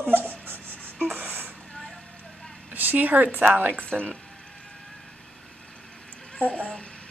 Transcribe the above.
If she hurts Alex, then... Uh-oh.